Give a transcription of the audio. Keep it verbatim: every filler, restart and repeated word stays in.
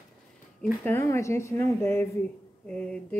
Então, a gente não deve é,